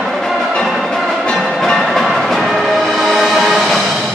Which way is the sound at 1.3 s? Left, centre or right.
Centre.